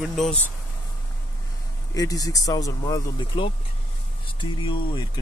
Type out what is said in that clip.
Windows, 86,000 miles on the clock, stereo, air.